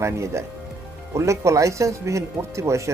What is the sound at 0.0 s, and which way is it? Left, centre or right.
Speech, right.